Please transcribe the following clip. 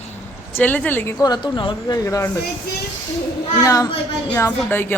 ചെല്ലി ചെല്ലിക്ക് കുറെ തുണികളൊക്കെ കഴുകിടാണ്ട്. ഞാൻ ഫുഡ് കഴിക്കാം.